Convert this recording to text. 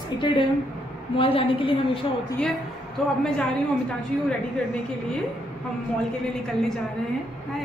Excited है, mall जाने के लिए हमेशा होती है। तो अब मैं जा रही हूँ अमितांशी को रेडी करने के लिए, हम मॉल के लिए निकलने जा रहे हैं।